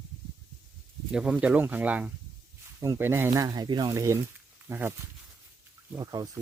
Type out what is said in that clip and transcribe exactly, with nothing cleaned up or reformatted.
เดี๋ยวผมจะลงข้างล่าง ลงไปในไหหน้าให้พี่น้องได้เห็นนะครับ ว่าเขาสู